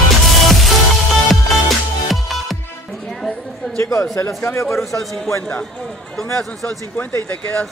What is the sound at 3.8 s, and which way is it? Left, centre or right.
Speech, left.